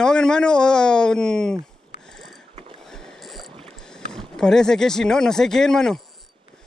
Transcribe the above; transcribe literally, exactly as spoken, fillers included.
No, hermano, un... Parece que si no, no sé qué, hermano.